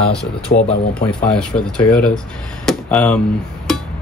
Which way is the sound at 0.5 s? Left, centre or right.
Left.